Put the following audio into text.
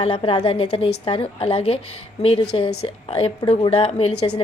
చాలా ప్రాధాన్యతను ఇస్తారు. అలాగే మీరు చేసే ఎప్పుడు కూడా మేలు చేసిన.